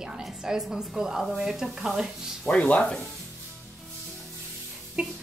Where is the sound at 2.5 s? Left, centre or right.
Left.